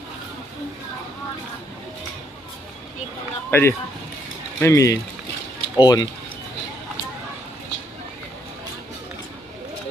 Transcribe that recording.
ไปดิ ไม่มี โอน